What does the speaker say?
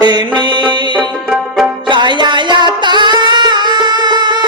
Saya.